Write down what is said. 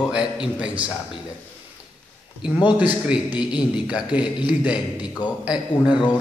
È impensabile. In molti scritti indica che l'identico è un errore.